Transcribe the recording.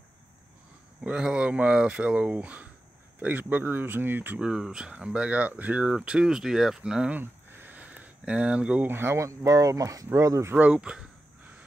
Well, hello, my fellow Facebookers and YouTubers. I'm back out here Tuesday afternoon, and I went and borrowed my brother's rope.